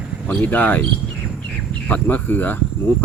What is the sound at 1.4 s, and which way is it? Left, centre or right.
Bird, left.